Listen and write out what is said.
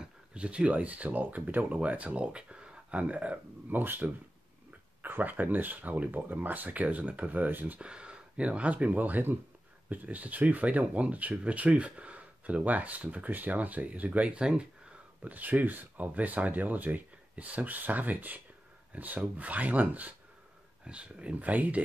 Because they're too lazy to look and we don't know where to look. And most of crap in this holy book, the massacres and the perversions, you know, has been well hidden. It's the truth. They don't want the truth. The truth for the West and for Christianity is a great thing. But the truth of this ideology is so savage and so violent and so invading.